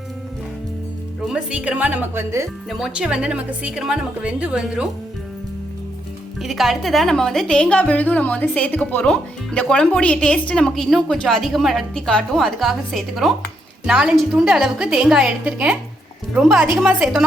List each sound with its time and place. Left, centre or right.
1.3 s a woman's voice: centre
2.6 s a woman's voice: centre
6.4 s a woman's voice: centre
16.4 s speech: centre